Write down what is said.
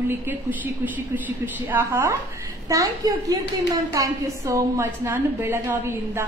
ನೋಡ್ಲಿಕ್ಕೆ ಖುಷಿ ಖುಷಿ ಖುಷಿ ಖುಷಿ. ಆಹಾ, thank you Keerthi ma'am, thank you so much. ನಾನು ಬೆಳಗಾವಿಯಿಂದ.